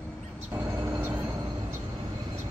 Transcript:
(no speech)